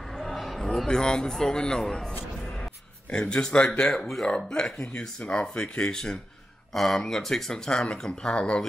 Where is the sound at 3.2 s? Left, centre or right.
Left.